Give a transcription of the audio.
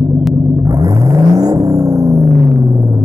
(no speech)